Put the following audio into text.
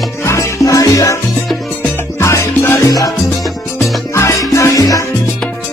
Ay, Claridad, ay, Claridad, ay, Claridad.